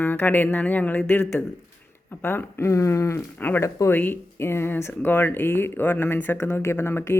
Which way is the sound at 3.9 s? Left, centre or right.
Left.